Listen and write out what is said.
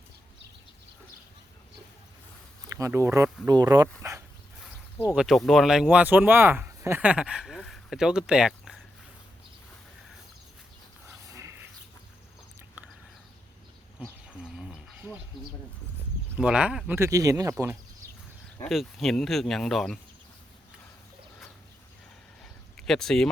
มาดูรถดูรถ โอ้กระจกโดนอะไรงัวซนว่า กระจกก็แตก บ่ละมันถือกี่หินครับพวกนี้ ถือหินถือหยังดอน เห็ดสี